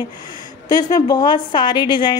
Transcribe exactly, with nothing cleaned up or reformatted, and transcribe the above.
तो इसमें बहुत सारी डिज़ाइन।